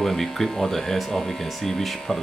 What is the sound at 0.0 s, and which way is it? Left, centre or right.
Speech, centre.